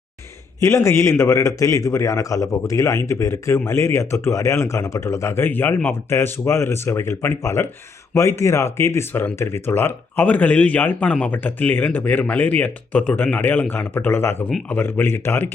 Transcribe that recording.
இலங்கையில் இந்த வருடத்தில் இதுவரையான காலப்பகுதியில் 5 பேருக்கு மலேரியா தொற்று அடையாளம் காணப்பட்டுள்ளதாக யாழ் மாவட்ட சுகாதார சேவைகள் பணிப்பாளர் வைத்தியர் கேதீஸ்வரன் தெரிவித்துள்ளார். அவர்களில் யாழ்ப்பாண மாவட்டத்தில் 2 பேர் மலேரியா தொற்றுடன் அடையாளம் காணப்பட்டுள்ளதாகவும் அவர் வெளியிட்ட அறிக்கை.